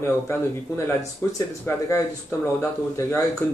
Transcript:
Europeană îl pune la discuție, despre aderare discutăm la o dată ulterioară, când.